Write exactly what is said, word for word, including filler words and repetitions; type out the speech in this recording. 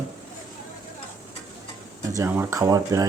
এই যে আমার খাবার প্রায়।